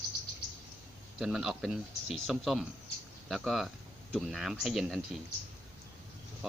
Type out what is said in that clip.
จนมันออกเป็นสีส้มๆ แล้วก็จุ่มน้ำให้เย็นทันที